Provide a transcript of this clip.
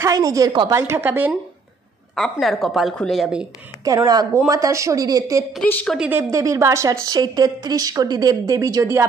নিজের কপাল ঠেকাবেন, আপনার কপাল খুলে যাবে। কেননা গোমাতার শরীরে 33 কোটি দেবদেবীর বাস আছে। সেই 33 কোটি দেবদেবী যদি